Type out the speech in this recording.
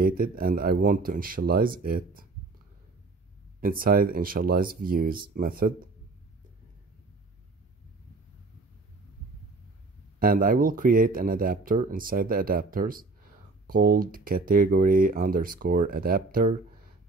And I want to initialize it inside InitializeViews method. And I will create an adapter inside the adapters called category underscore adapter.